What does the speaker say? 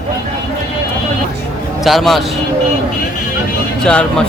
4 মাস, 4 মাস।